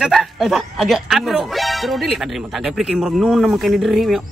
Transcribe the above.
Ay ta, aga. Ah, pero dili ka diri magtagay, pre, kay murag noon naman kay ni diri.